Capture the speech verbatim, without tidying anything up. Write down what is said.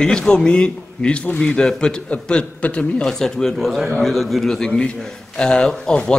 He's for me, he's for me the epitome, what's that word was? You're the good with English, uh, of what.